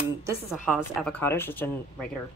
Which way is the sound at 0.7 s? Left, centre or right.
Centre.